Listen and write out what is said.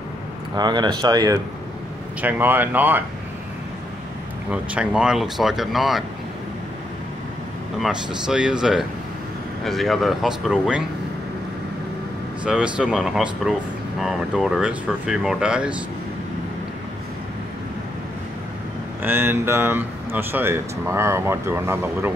I'm going to show you Chiang Mai at night. What Chiang Mai looks like at night. Not much to see, is there? There's the other hospital wing. So we're still in a hospital, well, my daughter is, for a few more days. And I'll show you tomorrow. I might do another little